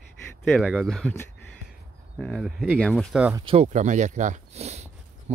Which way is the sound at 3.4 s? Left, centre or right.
Right.